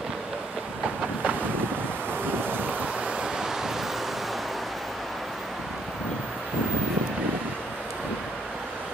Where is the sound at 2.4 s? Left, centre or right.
Right.